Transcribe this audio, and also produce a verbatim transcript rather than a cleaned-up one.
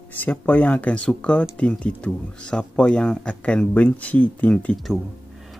Siapa yang akan suka Teen Titu? Siapa yang akan benci Teen Titu?